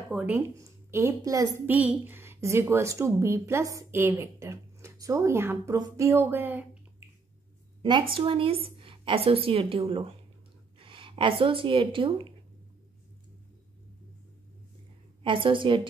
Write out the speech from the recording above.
According A plus B is equals to B plus A vector. So यहाँ proof भी हो गया है। Next one is associative law. Associative.